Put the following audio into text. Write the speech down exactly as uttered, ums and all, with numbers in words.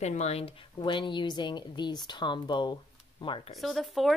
In mind when using these Tombow markers. So the four